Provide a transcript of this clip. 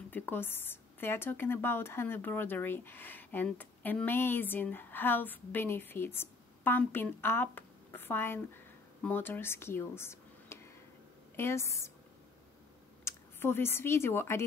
Because they are talking about hand embroidery and amazing health benefits, pumping up fine motor skills. As for this video, I